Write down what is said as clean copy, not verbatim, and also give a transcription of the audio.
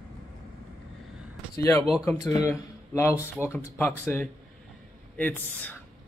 So yeah, welcome to Laos, welcome to Pakse. It's